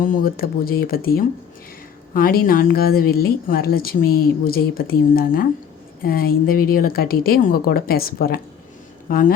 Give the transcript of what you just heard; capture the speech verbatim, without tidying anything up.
முகூர்த்த பூஜையை பற்றியும் ஆடி நான்காவது வெள்ளி வரலட்சுமி பூஜையை பற்றியும் தாங்க இந்த வீடியோவில் காட்டிகிட்டே உங்கள் கூட பேச போகிறேன். வாங்க.